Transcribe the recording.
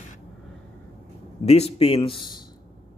These pins